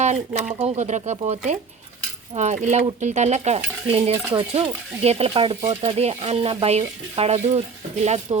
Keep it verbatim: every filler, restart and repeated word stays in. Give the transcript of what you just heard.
నమ్మకం కుదరకపోతే ఇలా ఉట్టులతోనే క్లీన్ చేసుకోవచ్చు. గీతలు పడిపోతుంది అన్న భయం పడదు. ఇలా.